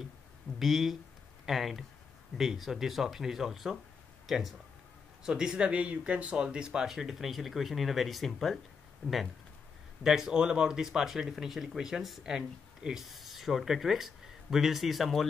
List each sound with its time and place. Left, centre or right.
0.6 s speech: centre
6.9 s speech: centre